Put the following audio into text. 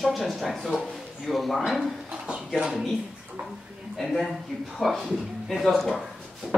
Structure and strength. So you align, you get underneath, and then you push, and it does work.